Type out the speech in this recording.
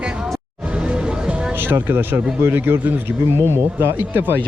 İşte arkadaşlar, bu böyle gördüğünüz gibi momo. Daha ilk defa yiyeceğim.